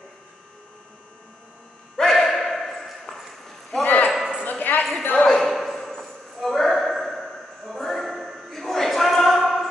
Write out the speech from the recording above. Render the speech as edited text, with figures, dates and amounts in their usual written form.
Right. Connect. Look at your dog. Over. Over. Good boy. Time up.